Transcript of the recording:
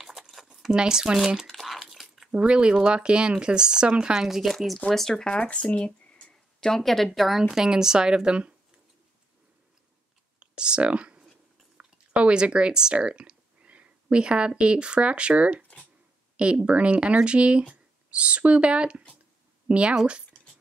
Nice when you really luck in, because sometimes you get these blister packs and you don't get a darn thing inside of them. So, always a great start. We have a Fracture, a Burning Energy, Swoobat, Meowth,